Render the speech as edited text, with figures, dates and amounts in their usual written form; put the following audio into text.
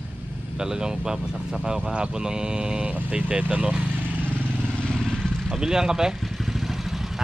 Talagang magpapasaksak ako kahapon ng anti-tetano. Pabili ang kape?